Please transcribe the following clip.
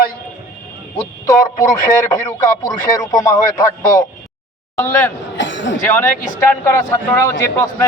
উত্তর পুরুষের ভীরুকা পুরুষের উপমা হয়ে থাকব। বললেন যে অনেক স্ট্যান্ড করা ছাত্ররাও যে প্রশ্নের।